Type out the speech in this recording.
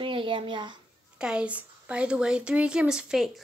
3 a.m., yeah. Guys, by the way, 3 a.m. is fake.